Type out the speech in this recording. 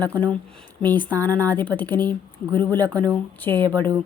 మీ స్థానాధిపతికిని గురువులకును చేయబడు.